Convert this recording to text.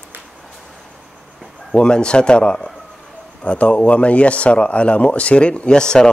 Wa man satara atau wa man yassara ala mu'sirin yassara.